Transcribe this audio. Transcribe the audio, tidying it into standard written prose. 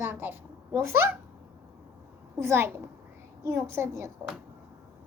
Tayfa mı? Yoksa uzaylı mı? Yoksa dinozor mu?